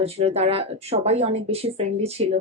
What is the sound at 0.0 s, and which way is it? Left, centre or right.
Speech, right.